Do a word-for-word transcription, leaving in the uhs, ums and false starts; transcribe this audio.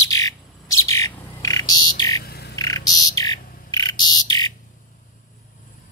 (no speech)